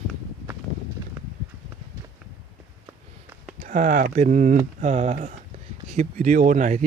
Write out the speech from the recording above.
ถ้าเป็น คลิปวิดีโอไหนที่